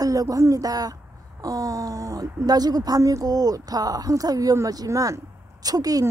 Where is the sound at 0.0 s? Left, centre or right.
Right.